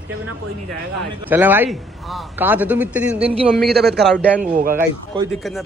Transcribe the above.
इसके बिना कोई नहीं जाएगा। चले भाई, कहाँ थे तुम इतने दिन? की मम्मी की तबीयत खराब, डेंगू होगा गाइस, कोई दिक्कत ना।